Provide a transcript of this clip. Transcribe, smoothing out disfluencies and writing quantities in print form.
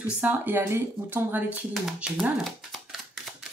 Tout ça et aller ou tendre à l'équilibre. Génial.